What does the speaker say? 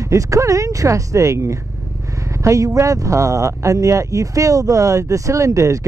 It's kind of interesting how you rev her and yet you feel the cylinders